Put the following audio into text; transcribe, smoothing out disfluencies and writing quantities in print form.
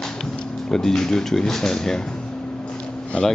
What did you do to his head here? I like.